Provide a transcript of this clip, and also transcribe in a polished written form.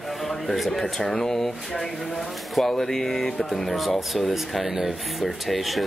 There's a paternal quality, but then there's also this kind of flirtatious.